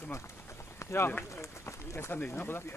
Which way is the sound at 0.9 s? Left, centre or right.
Left.